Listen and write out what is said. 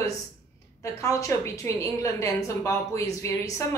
The culture between England and Zimbabwe is very similar.